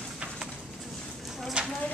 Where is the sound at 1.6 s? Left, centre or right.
Right.